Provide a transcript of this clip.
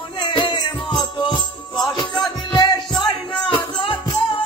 মনের মতো, কষ্ট দিলে সয় না যত।